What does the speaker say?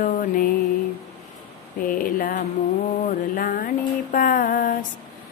ને પેલા મોરલાની પાસ.